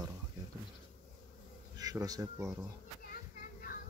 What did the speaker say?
Gördün mü? Şurası hep var o.